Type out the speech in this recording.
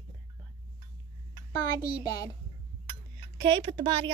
Body bed. Okay, put the body.